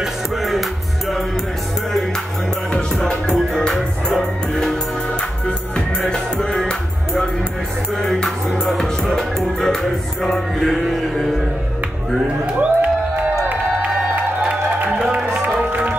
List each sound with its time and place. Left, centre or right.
0.0 s music: centre
3.3 s music: centre
6.0 s music: centre
8.0 s music: centre
12.5 s music: right
15.4 s music: right